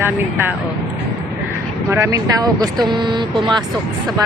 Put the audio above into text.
Maraming tao. Maraming tao gustong pumasok sa